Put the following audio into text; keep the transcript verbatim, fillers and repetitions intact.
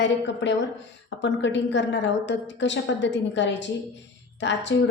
Direct कपड्यावर आपण cutting करणार आहोत, तर कशा पद्धतीने करायची, तर आजच्या व्हिडिओ.